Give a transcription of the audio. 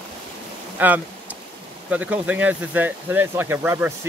But the cool thing is that, so that's like a rubber